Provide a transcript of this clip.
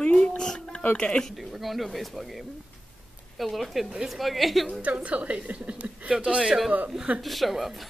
Okay. Dude, we're going to a baseball game. A little kid baseball game. Don't tell Hayden. Don't tell Hayden. Just show up. Just show up.